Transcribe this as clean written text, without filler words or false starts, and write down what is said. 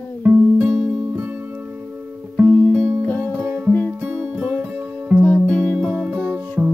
Pick a little boy, tap him on the shoulder.